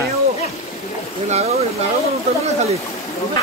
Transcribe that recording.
नागावर उतरलं ना खाली.